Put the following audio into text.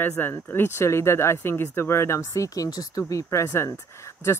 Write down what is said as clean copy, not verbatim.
Literally, that I think is the word I'm seeking, just to be present, just